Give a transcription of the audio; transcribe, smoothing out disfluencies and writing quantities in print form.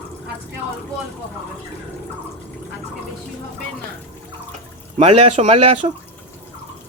আজকে অল্প অল্প হবে, আজকে বেশি হবে না। মারলে আসো, মারলে আসো।